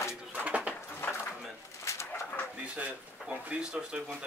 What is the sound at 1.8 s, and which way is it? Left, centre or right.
Pigeon, left.